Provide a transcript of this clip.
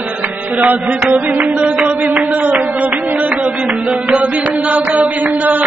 Radhe Govinda Govinda Govinda Govinda Govinda Govinda.